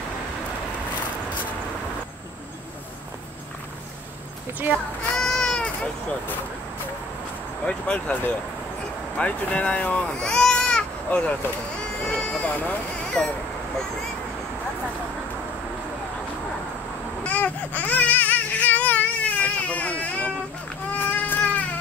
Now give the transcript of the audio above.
유주야. 마이쭈 마이쭈 빨리 달래요. 마이쭈 내놔요 한다. 잘했다. 아빠 하나, 아빠 마이쭈. 아니 잠깐만.